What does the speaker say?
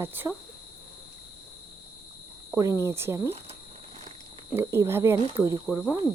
পাচ্ছ করে নিয়েছি আমি। তো এভাবে আমি তৈরি করব।